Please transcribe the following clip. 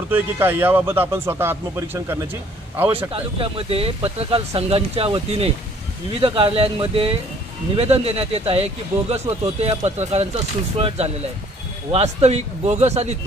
करतोय की काय, याबाबत आपण स्वतः आत्मपरीक्षण करण्याची आवश्यकता आहे. तालुक्यामध्ये पत्रकार संघांच्या वतीने विविध कार्यालयांमध्ये निवेदन देण्यात येत आहे की बोगस व तोते या पत्रकारांचा सुळसुळाट झालेला आहे. वास्तविक बोगस आणि